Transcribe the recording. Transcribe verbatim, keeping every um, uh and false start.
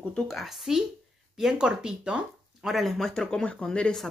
Tuc, así, bien cortito. Ahora les muestro cómo esconder esa.